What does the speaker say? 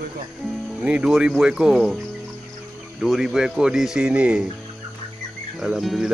Ni 2000 ekor. 2000 ekor di sini. Alhamdulillah.